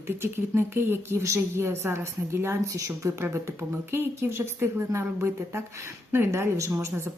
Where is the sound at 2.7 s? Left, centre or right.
Right.